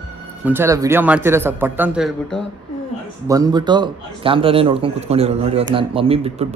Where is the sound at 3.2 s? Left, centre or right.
Centre.